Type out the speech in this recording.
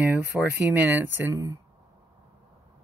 For a few minutes and